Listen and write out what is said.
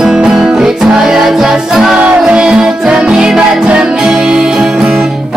Mirtsaq yadzaq sar-eu taqmir bae taqmir.